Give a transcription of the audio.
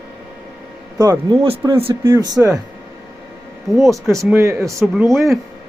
Так, ну ось, в принципі, і все. Плоскость ми соблюли.